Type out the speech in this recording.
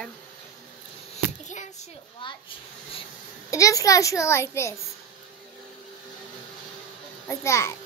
You can't shoot, watch. You just gotta shoot like this. Like that.